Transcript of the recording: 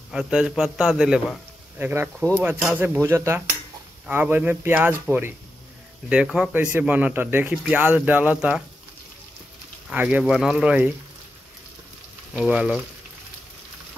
और तेजपत्ता देले बा। एकरा खूब अच्छा से भूजता। अब एमे प्याज पड़ी, देखो कैसे बनता। देखी प्याज डालता, आगे बनल रही वो लोग।